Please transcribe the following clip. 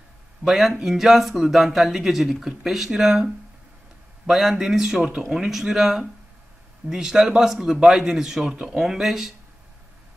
Bayan ince askılı dantelli gecelik 45 lira. Bayan deniz şortu 13 lira. Dijital baskılı bay deniz şortu 15.